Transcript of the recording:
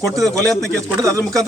ಕೊಟ್ಟಿದ್ರೆ, ಕೊಲೆ ಯತ್ನ ಕೇಸ್ ಕೊಟ್ಟಿದ್ರೆ ಅದ್ರ ಮುಖಾಂತರ.